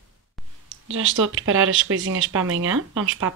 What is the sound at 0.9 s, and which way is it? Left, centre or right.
Speech, right.